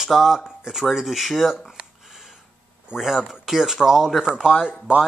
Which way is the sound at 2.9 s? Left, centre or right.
Centre.